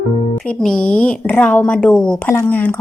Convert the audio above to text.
คลิปนี้เรามาดูพลังงาน